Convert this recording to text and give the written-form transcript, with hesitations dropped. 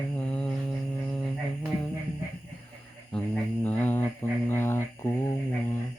Ang mga pangako mo.